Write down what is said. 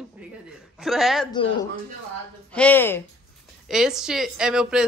Brincadeira. Credo. Rê, este é meu presente.